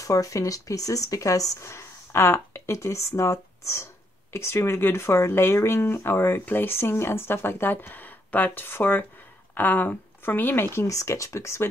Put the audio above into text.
For finished pieces, because it is not extremely good for layering or glazing and stuff like that, but for me, making sketchbooks with